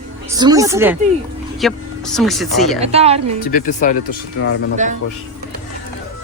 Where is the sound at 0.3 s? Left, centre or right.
Centre.